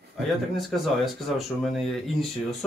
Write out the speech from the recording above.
А я так не сказав. Я сказав, що в мене є інші особи.